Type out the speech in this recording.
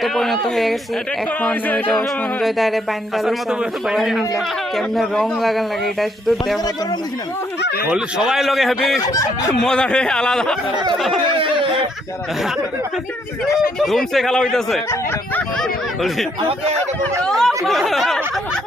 পরিণত হয়ে গেছি। এখন ওইটা সঞ্জয় দাঁড়ে বান্দা লইছে আমরা সবাই মিলা, কেমনে রং লাগান লাগে এটা শুধু দেখো তোমরা। হোলি সবাই লগে হেভি মজা রে, আলাদা ধুমসে খেলা হইতাছে হোলি।